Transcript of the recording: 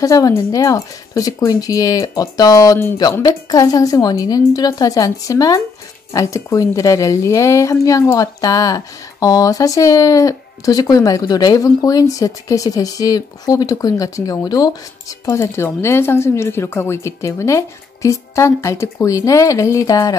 찾아봤는데요. 도지코인 뒤에 어떤 명백한 상승 원인은 뚜렷하지 않지만 알트코인들의 랠리에 합류한 것 같다. 사실 도지코인 말고도 레이븐코인, 제트캐시, 대시, 후오비 토큰 같은 경우도 10% 넘는 상승률을 기록하고 있기 때문에 비슷한 알트코인의 랠리다.